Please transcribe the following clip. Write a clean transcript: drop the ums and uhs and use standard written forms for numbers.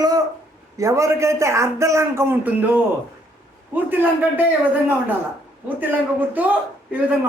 ఎవరికైతే అర్ధలంక ఉంటుందో, పూర్తి లంక అంటే ఈ విధంగా ఉండాలి. పూర్తి లంక గుర్తు ఈ విధంగా.